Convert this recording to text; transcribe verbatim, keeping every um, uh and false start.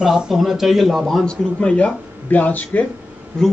प्राप्त होना चाहिए लाभांश के रूप में या ब्याज के रूप।